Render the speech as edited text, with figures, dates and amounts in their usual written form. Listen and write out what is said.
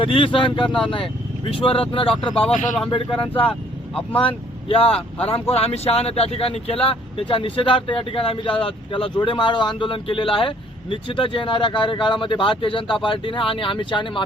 कधीही सहन करणार नाही. विश्वरत्न डॉक्टर बाबासाहेब आंबेडकरांचा अपमान या हरामखोर अमित शहाने त्या ठिकाणी केला. त्याच्या निषेधार्थ या ठिकाणी आम्ही त्याला जोडे मारो आंदोलन केलेलं आहे. निश्चितच येणाऱ्या कार्यकाळामध्ये भारतीय जनता पार्टीने आणि अमित शहाने.